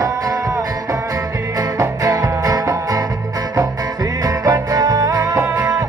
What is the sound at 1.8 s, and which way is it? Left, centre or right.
Music, right.